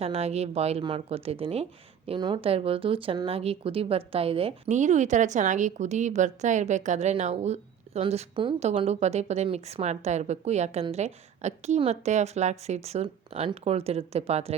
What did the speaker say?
ಚೆನ್ನಾಗಿ ಬಾಯ್ಲ್ ಮಾಡ್ಕೋತಿದ್ದೀನಿ. ನೀವು ನೋಡ್ತಾ ಇರ್ಬೋದು, ಚೆನ್ನಾಗಿ ಕುದಿ ಬರ್ತಾ ಇದೆ. ನೀರು ಈ ಥರ ಚೆನ್ನಾಗಿ ಕುದಿ ಬರ್ತಾ ಇರಬೇಕಾದ್ರೆ ನಾವು ಒಂದು ಸ್ಪೂನ್ ತೊಗೊಂಡು ಪದೇ ಪದೇ ಮಿಕ್ಸ್ ಮಾಡ್ತಾ ಇರಬೇಕು. ಯಾಕಂದರೆ ಅಕ್ಕಿ ಮತ್ತು ಫ್ಲಾಕ್ಸ್ ಸೀಡ್ಸು ಅಂಟ್ಕೊಳ್ತಿರುತ್ತೆ ಪಾತ್ರೆ.